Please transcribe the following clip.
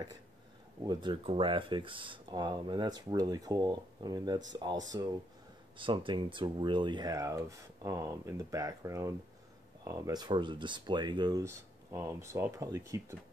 With their graphics, and that's really cool. I mean, that's also something to really have in the background as far as the display goes. So I'll probably keep the